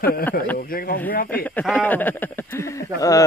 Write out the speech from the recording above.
โอเคขอบคุณครับพี่ ข้าว เออ